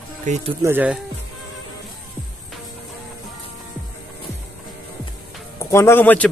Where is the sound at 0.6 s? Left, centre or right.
Centre.